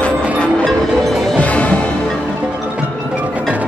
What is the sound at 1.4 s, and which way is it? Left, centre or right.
Music, centre.